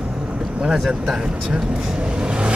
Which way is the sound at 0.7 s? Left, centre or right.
Centre.